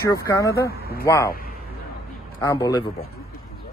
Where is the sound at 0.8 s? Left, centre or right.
Left.